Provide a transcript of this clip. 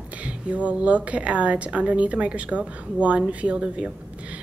You will look at, underneath the microscope, one field of view.